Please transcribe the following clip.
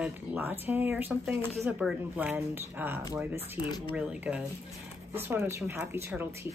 Latte or something. This is a Bird and Blend rooibos tea, really good. This one was from Happy Turtle Tea.